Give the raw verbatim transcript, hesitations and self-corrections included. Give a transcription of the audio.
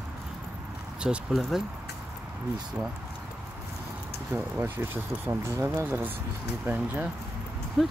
Co jest po lewej? Wisła. Tylko właśnie jeszcze tu są drzewa, zaraz ich nie będzie. No.